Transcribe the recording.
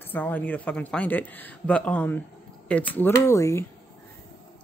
Because now I need to fucking find it. But it's literally.